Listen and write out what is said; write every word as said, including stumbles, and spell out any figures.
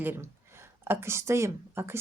Akıştayım. Akış.